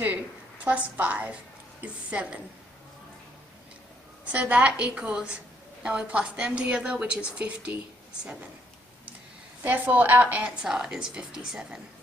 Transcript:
2 plus 5 is 7. So that equals, now we plus them together, which is 57. Therefore, our answer is 57.